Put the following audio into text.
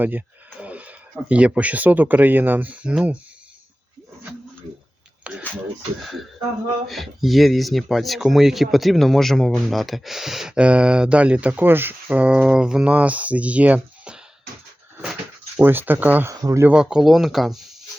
Є по 600 Україна. Ну, є різні пальці. Кому які потрібно, можемо вам дати. Далі також в нас є ось така рульова колонка.